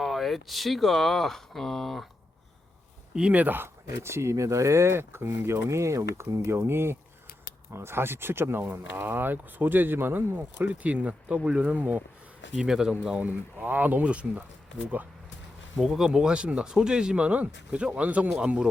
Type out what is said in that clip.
H가 2m, H 2m에 근경이 여기 근경이 47점 나오는, 아이고 소재지만은 뭐 퀄리티 있는 W는 뭐 2m 정도 나오는, 아 너무 좋습니다. 뭐가 했습니다. 소재지만은 그죠? 완성목 안 물어.